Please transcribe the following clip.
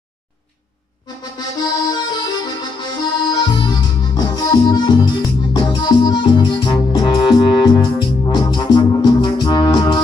(no speech)